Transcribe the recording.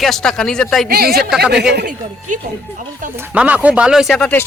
Cash টাকা, নিজের তাই নিজের টাকা থেকে। মামা খুব ভালো হয়েছে, একটা টেস্ট।